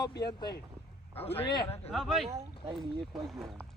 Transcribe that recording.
બે ત્રણ. હા ભાઈ. ત્રણ એ કોઈ ગયો.